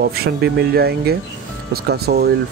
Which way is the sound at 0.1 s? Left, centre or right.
Right.